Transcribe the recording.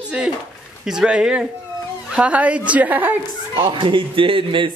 See, he's right here. Hi, Jax. Oh, he did miss.